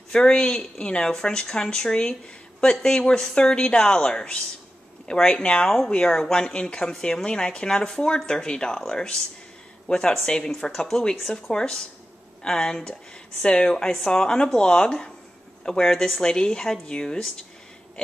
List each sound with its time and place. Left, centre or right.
0.1 s a woman's voice: centre